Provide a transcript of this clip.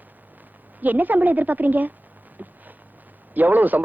என்ன சம்பளம் எதிர்பார்க்கறீங்க? எவ்வளவு சம்பளம்?